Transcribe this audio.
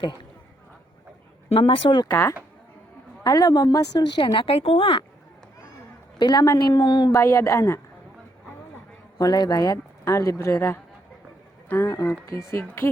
Te. Mamasol ka? Ala, mamasol siya na kay kuha. Pila man imong bayad ana? Walay bayad? Ah, libre ra. Ah, okay. Sige.